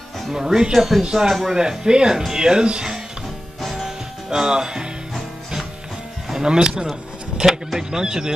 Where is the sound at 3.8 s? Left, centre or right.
Centre.